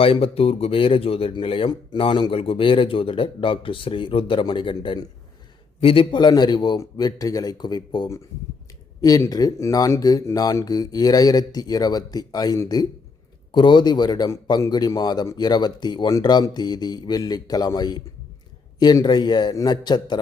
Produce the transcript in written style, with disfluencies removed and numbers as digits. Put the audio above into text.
கோயம்புத்தூர் குபேர ஜோதிட நிலையம். நான் உங்கள் குபேர ஜோதிடர் டாக்டர் ஸ்ரீ ருத்ரமணிகண்டன். விதிப்பலன் அறிவோம், வெற்றிகளை குவிப்போம். இன்று 4/4/2025 குரோதி வருடம் பங்குனி மாதம் 21ஆம் தேதி வெள்ளிக்கிழமை. இன்றைய நட்சத்திரம்.